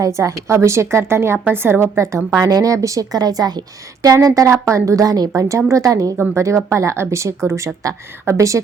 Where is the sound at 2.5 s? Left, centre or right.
Right.